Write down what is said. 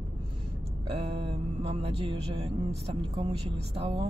Mam nadzieję, że nic tam nikomu się nie stało.